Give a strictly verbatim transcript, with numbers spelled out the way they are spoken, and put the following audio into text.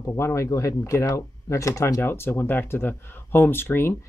But why don't I go ahead and get out? Actually, timed out, so I went back to the home screen.